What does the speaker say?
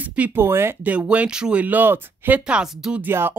People, they went through a lot. Haters do their